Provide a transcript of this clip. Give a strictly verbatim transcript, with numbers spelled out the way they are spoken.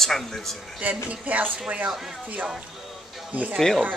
Son lives in it. Then he passed away out in the field. In the field?